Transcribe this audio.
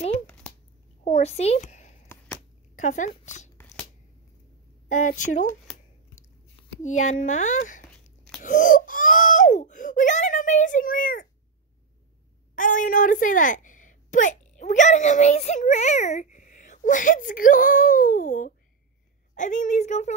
Horsey, Cufant, Chewtle, Yanma. Oh! We got an amazing rare! I don't even know how to say that. But we got an amazing rare! Let's go! I think these go for